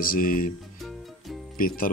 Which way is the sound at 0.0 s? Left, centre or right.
Left.